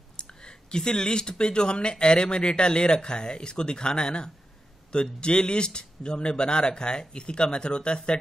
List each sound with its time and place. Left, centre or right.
0.2 s speech: centre